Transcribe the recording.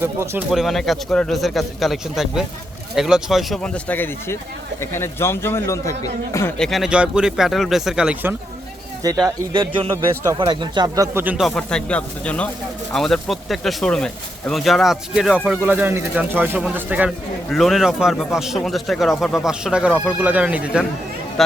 প্রচুর পরিমাণে কাজ করা ড্রেসের কালেকশন থাকবে। এগুলো 650 টাকায় দিচ্ছি। এখানে জমজমের লোন থাকবে। এখানে জয়পুরি প্যাটেল ড্রেসের কালেকশন, যেটা ঈদের জন্য বেস্ট অফার, একদম 4 রাত পর্যন্ত অফার থাকবে আপনাদের জন্য আমাদের প্রত্যেকটা শোরুমে। এবং যারা আজকের অফারগুলো যারা নিতে চান, 650 টাকার লোনের অফার বা 550 টাকার অফার বা 500 টাকার অফারগুলো যারা নিতে চান,